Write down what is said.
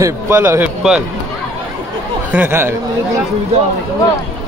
Apple apple.